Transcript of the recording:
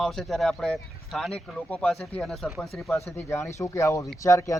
આવશે. ત્યારે આપણે સ્થાનિક લોકો પાસેથી અને સરપંચશ્રી પાસેથી જાણીશું કે આવો વિચાર ક્યાં.